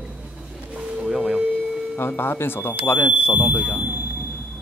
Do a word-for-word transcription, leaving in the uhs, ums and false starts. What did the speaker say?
我用我用，然后把它变手动，我把它变手动对焦。